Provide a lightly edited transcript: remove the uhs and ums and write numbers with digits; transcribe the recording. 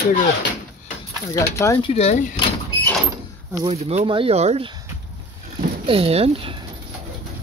Figure I got time today. I'm going to mow my yard and